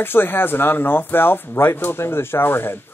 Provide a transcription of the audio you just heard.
Actually has an on and off valve right built into the shower head.